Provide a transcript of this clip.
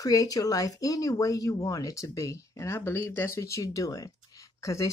Create your life any way you want it to be. And I believe that's what you're doing. Because they